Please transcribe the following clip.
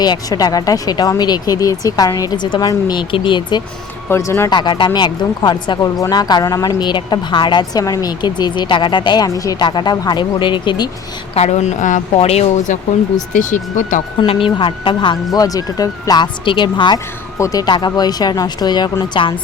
100 টাকাটা সেটাও আমি রেখে দিয়েছি, কারণ এটা যেহেতু আমার মেয়েকে দিয়েছে ওর জন্য টাকাটা আমি একদম খরচা করব না। কারণ আমার মেয়ের একটা ভাঁড় আছে, আমার মেয়েকে যে যে টাকাটা দেয় আমি সেই টাকাটা ভাঁড়ে ভরে রেখে দিই, কারণ পরে ও যখন বুঝতে শিখবো তখন আমি ভাঁড়টা ভাঙবো। আর যেটা প্লাস্টিকের ভাঁড়, ওতে টাকা পয়সা নষ্ট হয়ে যাওয়ার কোনো চান্স।